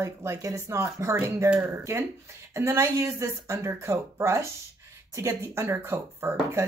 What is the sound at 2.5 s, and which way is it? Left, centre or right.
Speech, right.